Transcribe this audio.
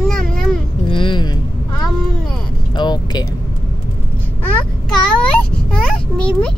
Okay.